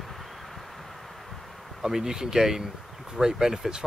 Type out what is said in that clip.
I mean, you can gain great benefits